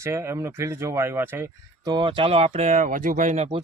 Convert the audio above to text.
છે, એમનું ફિલ્ડ જોવા આવ્યા છે. તો ચાલો આપણે વજુભાઈને પૂછ.